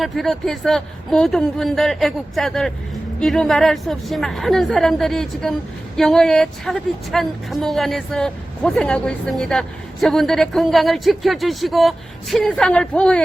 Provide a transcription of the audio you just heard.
비롯해서 모든 분들, 애국자들 이루 말할 수 없이 많은 사람들이 지금 영어의 차디찬 감옥 안에서 고생하고 있습니다. 저분들의 건강을 지켜주시고 신상을 보호해.